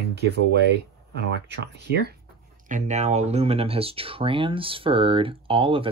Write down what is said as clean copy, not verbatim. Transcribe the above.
And give away an electron here. And now aluminum has transferred all of